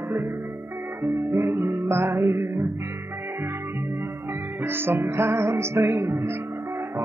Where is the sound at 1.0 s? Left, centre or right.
Right.